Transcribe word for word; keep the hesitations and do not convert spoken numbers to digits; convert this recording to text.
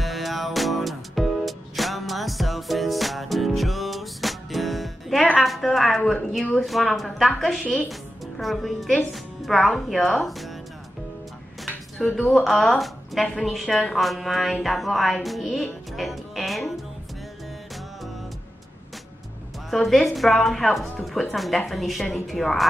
I wanna drown myself inside the juice, yeah. Thereafter, I would use one of the darker shades, probably this brown here, to do a definition on my double eyelid at the end. So this brown helps to put some definition into your eye.